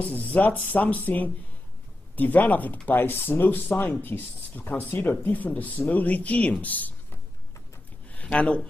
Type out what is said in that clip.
That's something developed by snow scientists to consider different snow regimes. And